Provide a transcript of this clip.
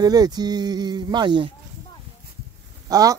Eléyìí tí máa yẹn.